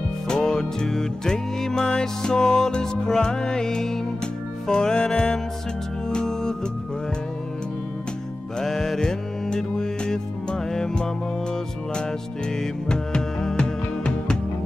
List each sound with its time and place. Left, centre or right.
0.3 s music: centre
8.5 s music: centre
12.5 s music: centre